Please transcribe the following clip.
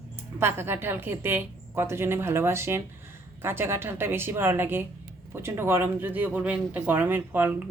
পাকা কাঁঠাল খেতে কতজনে ভালোবাসেন? কাঁচা কাঁঠালটা বেশি ভালো লাগে। প্রচণ্ড গরম, যদিও বলবেন এটা গরমের ফল।